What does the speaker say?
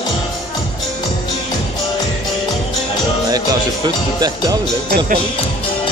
Það er eitthvað af þessu puttu detti alveg.